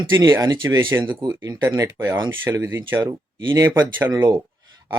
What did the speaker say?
అణిచివేసేందుకు ఇంటర్నెట్పై ఆంక్షలు విధించారు. ఈ నేపథ్యంలో ఆ